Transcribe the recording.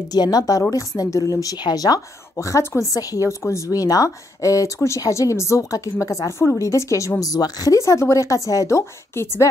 ديالنا ضروري خصنا نديروا لهم شي حاجة واخا تكون صحية وتكون زوينة، تكون شي حاجة اللي مزوقه. كيف ما كتعرفوا الوليدات كيعجبهم الزواق. خديت هاد الوريقات هادو كيتباع.